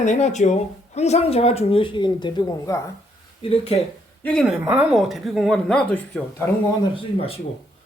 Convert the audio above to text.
해놨죠. 항상 제가 중요시 여기는 대피 공간. 이렇게 여기는 웬만하면 대피 공간을 놔두십시오. 다른 공간으로 쓰지 마시고.